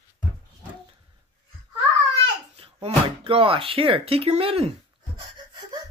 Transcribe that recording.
Hot. Oh my gosh, here, take your mitten.